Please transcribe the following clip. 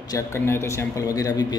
Check करना है तो सैंपल वगैरह भी।